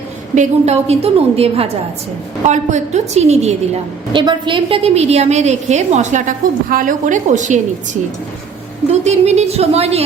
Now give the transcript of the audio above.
বেগুনটাও কিন্তু নুন দিয়ে ভাজা আছে। অল্প একটু চিনি দিয়ে দিলাম। এবার ফ্লেমটাকে মিডিয়ামে রেখে মশলাটা খুব ভালো করে কষিয়ে নিচ্ছি। 2-3 মিনিট সময় নিয়ে।